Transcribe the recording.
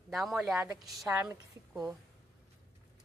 Dá uma olhada que charme que ficou.